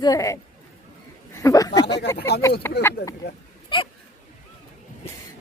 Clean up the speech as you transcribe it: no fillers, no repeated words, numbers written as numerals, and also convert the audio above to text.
है।